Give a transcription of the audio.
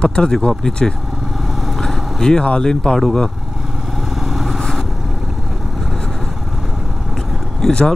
पत्थर देखो आप नीचे, ये हाल है इन पहाड़ों का। ये जहाँ।